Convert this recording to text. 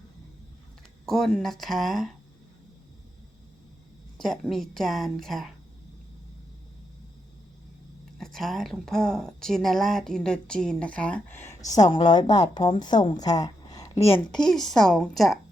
ก้นนะคะ จะมีจานค่ะ นะคะหลวงพ่อชินราชอินโดจีนนะคะ200 บาทพร้อมส่งค่ะ เหรียญที่สองจะ